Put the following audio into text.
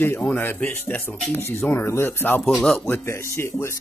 Shit on that bitch, that's some feces on her lips. I'll pull up with that shit with.